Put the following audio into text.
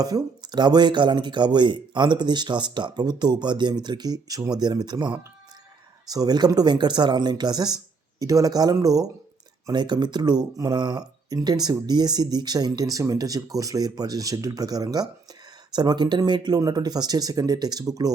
You. రాబోయే కాలానికి కాబోయే ఆంధ్రప్రదేశ్ రాష్ట్ర ప్రభుత్వ ఉపాధ్యాయ మిత్రకి శుభ మధ్యాహ్నం మిత్రమా. So welcome to Venkat sir online classes. ఇటీవల కాలంలో మన యొక్క మిత్రులు మన ఇంటెన్సివ్ డిఎస్సి దీక్ష ఇంటెన్సివ్ మెంటర్షిప్ కోర్సులో ఏర్పాటు చేసిన షెడ్యూల్ ప్రకారంగా, సార్, మాకు ఇంటర్మీడియట్లో ఉన్నటువంటి first year, second year text బుక్లో.